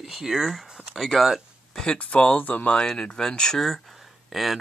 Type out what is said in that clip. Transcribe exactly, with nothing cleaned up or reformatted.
Here I got Pitfall: The Mayan Adventure and